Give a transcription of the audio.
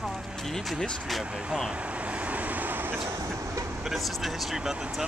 You need the history of it, huh? But it's just the history about the tunnel.